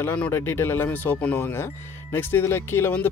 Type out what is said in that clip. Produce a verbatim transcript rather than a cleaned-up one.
செலானோட detail எல்லாமே show பண்ணுவாங்க. Next இதில் கீழே வந்து.